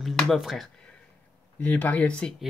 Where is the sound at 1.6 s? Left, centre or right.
Left.